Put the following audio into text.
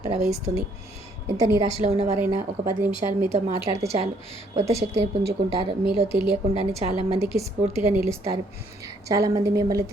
ప్రవహిస్తుంది. ఎంత నిరాశలో ఉన్నవారైనా ఒక 10 నిమిషాలు మీతో మాట్లాడితే చాలు, కొత్త శక్తిని పుంజుకుంటారు. మీలో తెలియకుండానే చాలామందికి స్ఫూర్తిగా నిలుస్తారు. చాలామంది మిమ్మల్ని.